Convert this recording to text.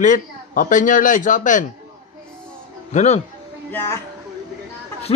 Split. Open your legs, open. Ganun. Yeah.